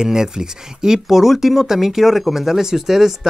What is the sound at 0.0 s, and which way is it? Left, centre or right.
Speech, centre.